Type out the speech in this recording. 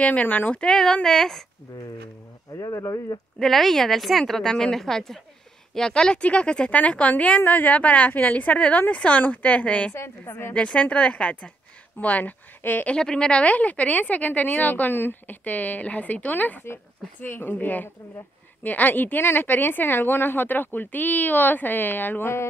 Bien, mi hermano, ¿usted de dónde es? De allá de la villa. De la villa, del centro también de Jáchal. Y acá las chicas que se están escondiendo, ya para finalizar, ¿de dónde son ustedes? Del centro también. Del centro de Jáchal. Bueno, ¿es la primera vez la experiencia que han tenido con las aceitunas? Sí. Sí. Bien. Bien. Ah, ¿y tienen experiencia en algunos otros cultivos?